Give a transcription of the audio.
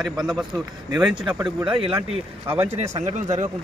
బందోబస్తు నిర్వహించినప్పటికీ కూడా ఎలాంటి అవాంఛనీయ సంఘటనలు జరగకుండా.